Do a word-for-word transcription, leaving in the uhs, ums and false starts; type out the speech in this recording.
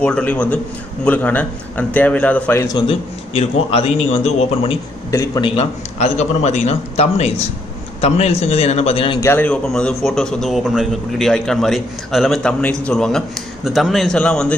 ஃபோல்டர்லேயும் வந்து உங்களுக்கான அந்த தேவையில்லாத ஃபைல்ஸ் வந்து இருக்கும். அதையும் நீங்கள் வந்து ஓப்பன் பண்ணி டெலிட் பண்ணிக்கலாம். அதுக்கப்புறம் பார்த்தீங்கன்னா தம்ப்நெயில்ஸ். தம்ப்நெயில்ஸுங்கிறது என்னென்னு பார்த்தீங்கன்னா, நீங்கள் கேலரி ஓப்பன் பண்ணுறது ஃபோட்டோஸ் வந்து ஓப்பன் பண்ணிருக்கீங்க, குட்டி குட்டி ஐக்கான் மாதிரி, அது எல்லாமே தம்ப்நெயில்ஸ்னு சொல்லுவாங்க. இந்த தம்ப்நெயில்ஸ் எல்லாம் வந்து.